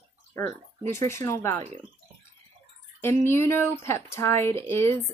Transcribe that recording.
Or nutritional value. Immunopeptide is